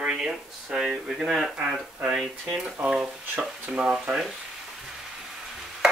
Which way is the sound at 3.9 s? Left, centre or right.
Centre.